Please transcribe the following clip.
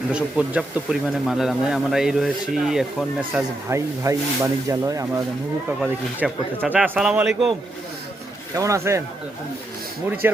দর্শক, পর্যাপ্ত পরিমাণে মালের আমদানি। আমরা এই রয়েছি এখন মেসাজ ভাই ভাই বাণিজ্যালয়। আমরা নুরু কাকা দেখি হিসাব করতে। চাচা আসসালামু আলাইকুম, কেমন আছেন? মরিচের।